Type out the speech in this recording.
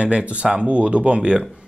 Atendente do SAMU ou do bombeiro.